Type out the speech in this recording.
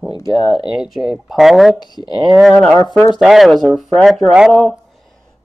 We got AJ Pollock, and our first auto is a refractor auto.